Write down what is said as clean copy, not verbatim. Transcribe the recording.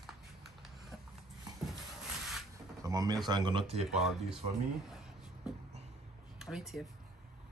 So my Milton gonna tape all this for me. Wait tape.